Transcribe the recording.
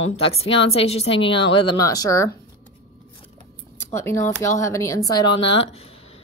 Ex-fiance she's hanging out with. I'm not sure. Let me know if y'all have any insight on that.